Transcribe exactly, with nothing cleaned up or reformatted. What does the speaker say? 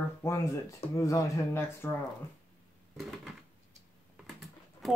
Wins it. Moves on to the next round.